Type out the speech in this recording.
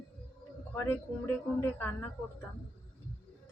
ঘরে গুমড়ে গুমড়ে কান্না করতাম।